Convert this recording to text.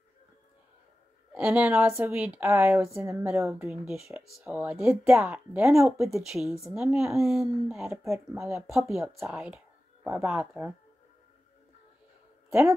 And then also I was in the middle of doing dishes, so I did that, then helped with the cheese, and then I had to put my little puppy outside for a bathroom. Then I